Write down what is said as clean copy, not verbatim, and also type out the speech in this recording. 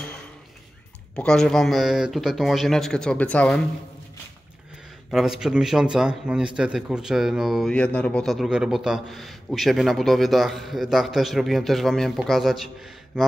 Pokażę wam tutaj tą łazieneczkę, co obiecałem. Prawie sprzed miesiąca. No niestety, kurczę, no jedna robota, druga robota u siebie na budowie, dach też robiłem, też wam miałem pokazać.